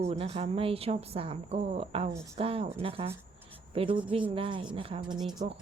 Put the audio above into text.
นะคะ ไม่ชอบ 3 ก็เอา 9 นะคะ ไปรูดวิ่งได้นะคะ วันนี้ก็